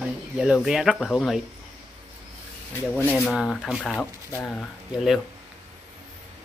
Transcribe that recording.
Giao lưu ra rất là hữu nghị. Cho anh em tham khảo và giao lưu.